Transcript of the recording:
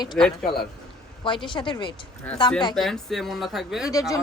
Red colour, হোয়াইটের সাথে red. দামটা হ্যাঁ, same pant same ওড়না থাকবে। ঈদের জন্য।